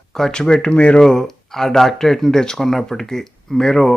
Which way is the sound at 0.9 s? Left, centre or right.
Centre.